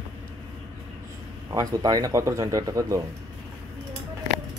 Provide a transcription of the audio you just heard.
Awas tuh talinya kotor, jangan deket-deket loh.